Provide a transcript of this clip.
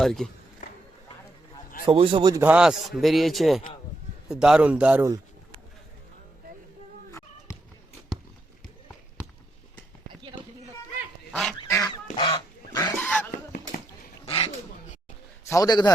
আর কি। সবুজ সবুজ ঘাস বেরিয়েছে, দারুণ দারুণ। সাউথ কোথায়?